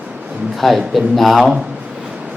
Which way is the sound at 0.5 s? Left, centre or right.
Centre.